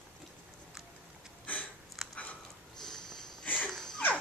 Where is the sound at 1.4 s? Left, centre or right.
Left.